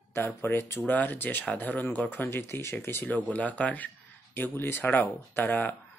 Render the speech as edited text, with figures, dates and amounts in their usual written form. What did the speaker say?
তারপরে চূড়ার যে সাধারণ গঠন রীতি সেটি ছিল গোলাকার। এগুলি ছাড়াও তারা